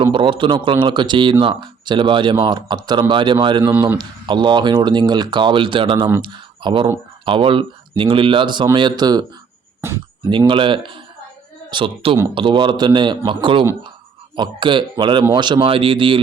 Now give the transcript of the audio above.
പ്രവർത്തനങ്ങളൊക്കെ ചെയ്യുന്ന ചില ഭാര്യമാർ, അത്തരം ഭാര്യമാരിൽ നിന്നും അള്ളാഹുവിനോട് നിങ്ങൾ കാവൽ തേടണം. അവൾ നിങ്ങളില്ലാത്ത സമയത്ത് നിങ്ങളെ സ്വത്തും അതുപോലെ തന്നെ മക്കളും ഒക്കെ വളരെ മോശമായ രീതിയിൽ.